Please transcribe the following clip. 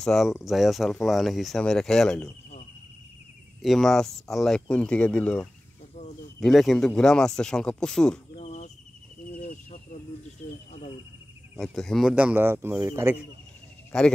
চাল যাইয়া চাল পোলা আনে হিসা মেরে খেয়া লাইলো। এই মাছ আল্লাহ কোন থেকে দিল? বিলে কিন্তু ঘোড়া মাছের সংখ্যা প্রচুর। তো হেমুর দামটা তোমার কারি কারি।